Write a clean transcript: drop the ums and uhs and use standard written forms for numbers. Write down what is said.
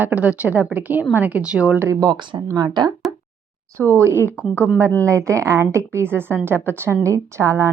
అక్కడిది వచ్చేటప్పటికి మనకి jewellery box అన్నమాట. సో ఈ కుంకుమ భరణులు అయితే యాంటిక్ పీసెస్ అని చెప్పొచ్చండి. చాలా.